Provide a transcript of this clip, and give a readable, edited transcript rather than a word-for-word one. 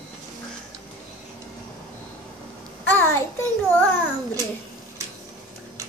Ay, tengo hambre.